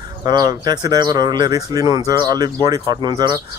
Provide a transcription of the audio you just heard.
र taxi ड्राइभरहरूले risk लिनुहुन्छ, अलिक बढी खट्नुहुन्छ र।